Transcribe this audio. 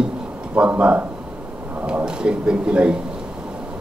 पदमा एक व्यक्तिलाई।